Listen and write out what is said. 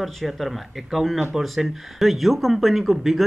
76मा 51% र यो कम्पनीको विगत।